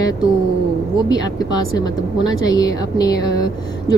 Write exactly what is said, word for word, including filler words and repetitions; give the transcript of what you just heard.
तो वो भी आपके पास मतलब होना चाहिए। अपने जो।